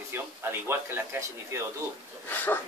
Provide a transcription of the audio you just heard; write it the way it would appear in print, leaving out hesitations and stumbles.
Al igual que las que has iniciado tú.